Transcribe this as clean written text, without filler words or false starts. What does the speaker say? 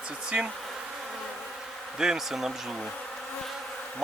27. Дивимося на бджолу.